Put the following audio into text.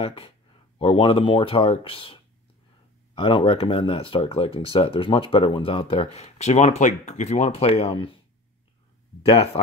or one of the Mortarchs. I don't recommend that start collecting set. There's much better ones out there. Actually, if you want to play Death,